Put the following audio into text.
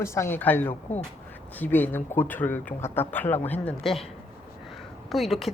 상에 가려고 집에 있는 고추를 좀 갖다 팔라고 했는데 또 이렇게.